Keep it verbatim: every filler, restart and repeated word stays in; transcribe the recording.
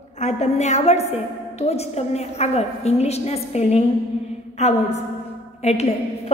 આ તમને આવડશે તો જ તમને આગળ ઇંગ્લિશના સ્પેલિંગ આવડશે. એટલે.